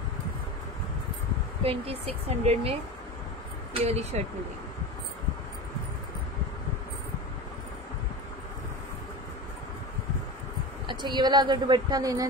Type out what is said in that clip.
2600 में ये वाली शर्ट मिलेगी। अच्छा, ये वाला अगर दुपट्टा लेना।